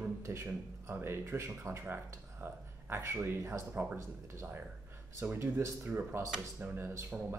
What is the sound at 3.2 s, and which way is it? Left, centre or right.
Speech, right.